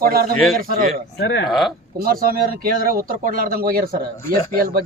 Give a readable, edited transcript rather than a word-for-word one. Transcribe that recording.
ಕೊಡ್ಲಾರ್ದಂಗ್ ಹೋಗ್ಯಾರ ಸರ್ ಅವರು. ಆ? ಕುಮಾರಸ್ವಾಮಿ ಅವ್ರನ್ನ ಕೇಳಿದ್ರೆ ಉತ್ತರ ಕೊಡ್ಲಾರ್ದಂಗ್ ಹೋಗ್ಯಾರ ಸರ್, BSPL ಬಗ್ಗೆ.